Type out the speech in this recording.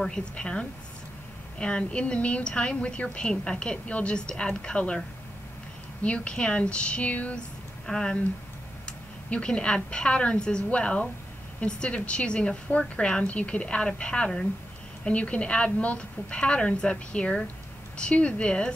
His pants. And in the meantime, with your paint bucket, you'll just add color. You can choose, you can add patterns as well. Instead of choosing a foreground, you could add a pattern, and you can add multiple patterns up here to this.